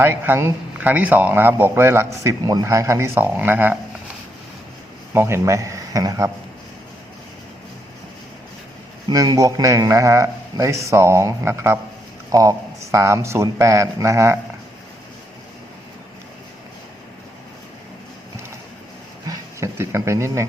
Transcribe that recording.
ครั้งที่2นะครับ บวกด้วยหลัก10หมุนท้ายครั้งที่2นะฮะ มองเห็นไหมนะครับ1บวก1นะฮะได้2นะครับ ออก308นะฮะ เขียนติดกันไปนิดนึง